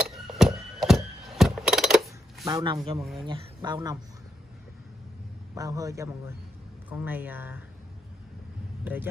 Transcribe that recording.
Bao nòng cho mọi người nha, bao nòng, bao hơi cho mọi người. Con này để cho.